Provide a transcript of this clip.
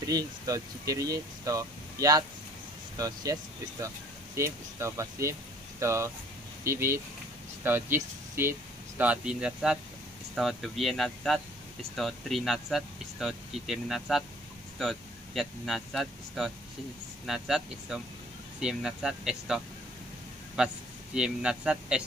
3, 104, 105, 106, 107, 108, 109, 110, 111, 112, 113, 114, 115, 116, 117, 118.